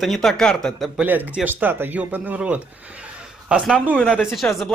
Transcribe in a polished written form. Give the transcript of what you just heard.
Это не та карта, да, блять, где штата, ёбаный рот. Основную надо сейчас заблокировать.